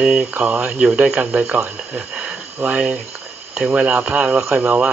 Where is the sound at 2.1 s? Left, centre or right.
Right.